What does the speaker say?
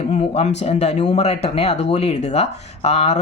അംശ എന്താ ന്യൂമറേറ്ററിനെ അതുപോലെ എഴുതുക. 6.